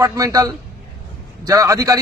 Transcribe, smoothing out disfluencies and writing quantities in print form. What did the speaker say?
Departmental যারা আধিকারিক।